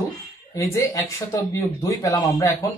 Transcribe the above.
এই যে 100 বিয়োগ 2 পেলাম আমরা। এখন।